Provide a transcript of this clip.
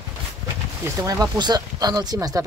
Este undeva pusă la înălțimea asta.